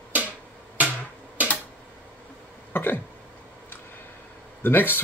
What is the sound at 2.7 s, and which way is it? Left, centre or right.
Speech, left.